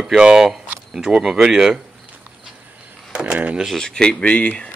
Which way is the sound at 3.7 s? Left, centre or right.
Centre.